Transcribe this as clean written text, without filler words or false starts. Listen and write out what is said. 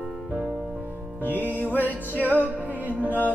以为就凭那。